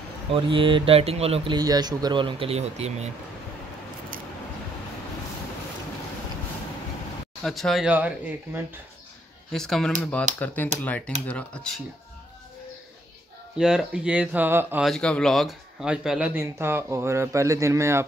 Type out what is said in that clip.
और ये डाइटिंग वालों के लिए या शुगर वालों के लिए होती है मेन। अच्छा यार एक मिनट, इस कमरे में बात करते हैं तो लाइटिंग ज़रा अच्छी है। यार ये था आज का व्लॉग। आज पहला दिन था और पहले दिन में आप।